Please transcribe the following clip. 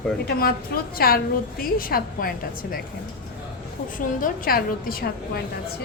এটা মাত্র 4 রতি 7 পয়েন্ট আছে, দেখেন খুব সুন্দর, 4 রতি 7 পয়েন্ট আছে।